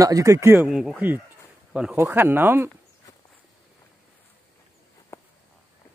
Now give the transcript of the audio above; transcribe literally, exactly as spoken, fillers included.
Như cây kia cũng có khi còn khó khăn lắm.